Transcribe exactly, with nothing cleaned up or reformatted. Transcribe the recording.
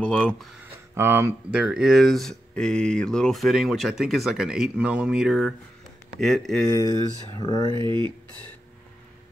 Below. Um, there is a little fitting, which I think is like an eight millimeter. It is right.